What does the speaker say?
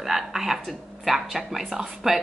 That I have to fact check myself, but